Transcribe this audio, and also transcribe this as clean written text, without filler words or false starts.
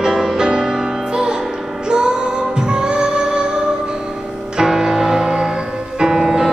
The more proud.